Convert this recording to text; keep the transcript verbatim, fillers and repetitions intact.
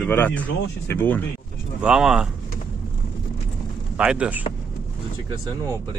Adevărat, e bun. Vama, hai dă. Zice că să nu oprești.